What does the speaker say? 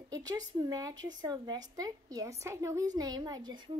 It just matches Sylvester. Yes, I know his name. I just